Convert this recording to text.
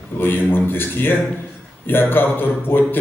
Луї Монтеск'є, як автор.